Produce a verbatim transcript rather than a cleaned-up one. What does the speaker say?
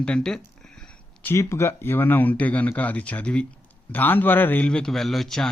ఏంటంటే చీప్గా ఏమైనా ఉంటే కనుక అది చదివి దాని ద్వారా రైల్వేకి వెళ్ళొచ్చా.